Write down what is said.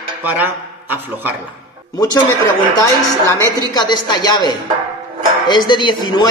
para aflojarla. Muchos me preguntáis la métrica de esta llave. Es de 19.